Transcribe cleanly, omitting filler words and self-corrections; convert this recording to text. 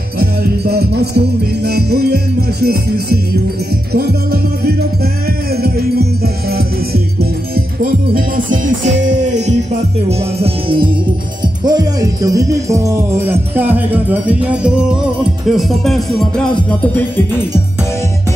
Paraíba masculina, mulher macho sim senhor. Quando a lama virou pedra e mandacaru secou. Quando o ribaço de sede bateu asa de gol. Foi aí que eu vim embora, carregando a minha dor. Eu só peço um abraço pra tua pequenina.